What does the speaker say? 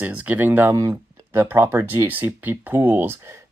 Giving them the proper DHCP pools,